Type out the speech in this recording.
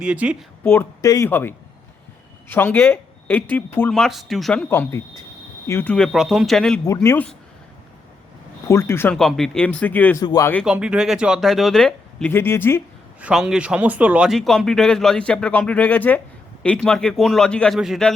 দিয়েছি, পড়তেই হবে। সঙ্গে 80 full marks tuition complete. ইউটিউবে প্রথম channel good news, full tuition complete. MCQ SQ আগে কমপ্লিট হয়ে গেছে, অধ্যায় ধরে ধরে লিখে দিয়েছি। সঙ্গে সমস্ত লজিক কমপ্লিট হয়ে গেছে, logic chapter complete হয়ে গেছে। 8 মার্কের কোন লজিক আসবে সেটা।